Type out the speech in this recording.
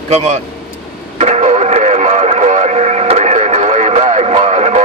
Come on. 010, Mod Squad. Appreciate the way back, Mod Squad.